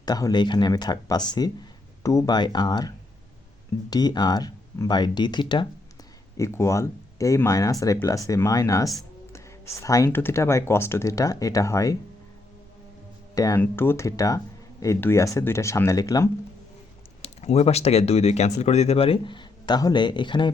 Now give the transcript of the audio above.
তাহলে এখানে আমি পাচ্ছি two by r d r by d theta equal এই মাইনাস আর এই প্লাসে minus sine two theta by cos two theta, এটা হয় tan two theta. এই দুই আছে, দুইটার সামনে লিখলাম। উভয় পাশ থেকে দুই দুই ক্যান্সেল করে দিতে পারি। তাহলে এখানে আমি।